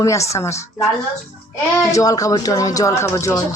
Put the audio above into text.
বমি আসছে আমার। জল খাবো একটু, আমি জল খাবো, জল।